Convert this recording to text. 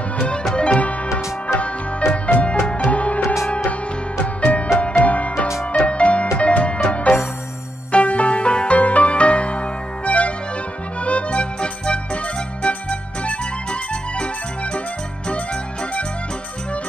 (no speech)